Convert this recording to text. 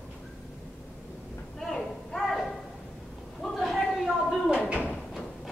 Hey, hey! What the heck are y'all doing?